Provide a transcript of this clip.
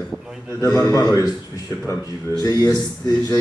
No i De Barbaro jest oczywiście prawdziwy. Że jest.